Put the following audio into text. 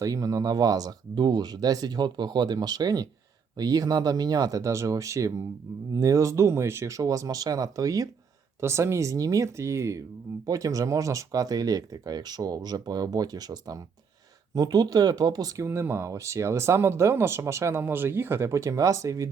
Именно на вазах. Дуже. 10 год проходить машині, їх треба міняти, навіть вообще, не роздумуючи, якщо у вас машина троїть, то самі зніміть, і потім вже можна шукати електрика, якщо вже по роботі щось там. Ну тут пропусків нема вообще. Але саме дивно, що машина може їхати, а потім раз і від.